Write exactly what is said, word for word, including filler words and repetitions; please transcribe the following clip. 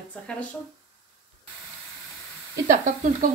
Хорошо? Итак, как только